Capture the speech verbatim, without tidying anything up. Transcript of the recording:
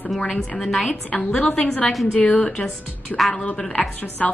The mornings and the nights, and little things that I can do just to add a little bit of extra self.